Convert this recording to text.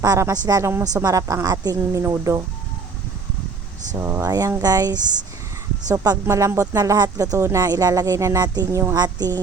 Para mas lalong sumarap ang ating menudo. So, ayan guys. So, pag malambot na lahat, luto na, ilalagay na natin yung ating